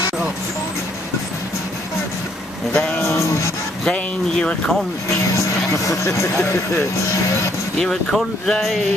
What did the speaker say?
Zane, you're a cunt. You're a cunt, Zane.